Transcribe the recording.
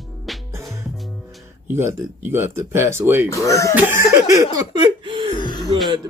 You got to pass away, bro. You gonna have to.